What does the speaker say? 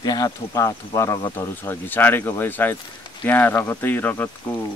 त्यहाँ थोपा थोपा रगतहरू छ, घिसाडेको भए सायद त्यहाँ रगतै रगतको।